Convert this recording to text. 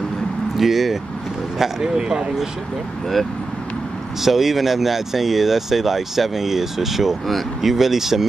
Yeah. Still popping your shit though. But So even if not 10 years, let's say like 7 years for sure. Right. You really cemented.